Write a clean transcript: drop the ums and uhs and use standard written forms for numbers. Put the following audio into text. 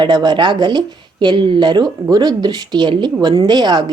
ಬಡವರಾಗಲಿ ಎಲ್ಲರೂ ಗುರುದೃಷ್ಟಿಯಲ್ಲಿ ಒಂದೇ.